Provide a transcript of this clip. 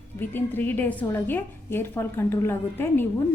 Within 3 days ಒಳಗೆ hair fall control ಆಗುತ್ತೆ. ನೀವು.